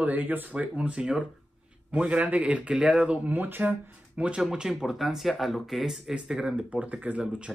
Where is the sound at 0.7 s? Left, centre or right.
Right.